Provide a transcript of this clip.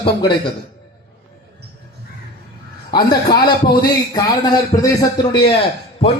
கிடைத்தது. அந்த காலப்பகுதி காரைநகர் பிரதேசத்தினுடைய பொன்